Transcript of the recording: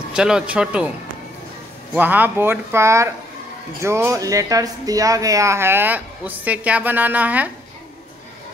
चलो छोटू, वहाँ बोर्ड पर जो लेटर्स दिया गया है उससे क्या बनाना है?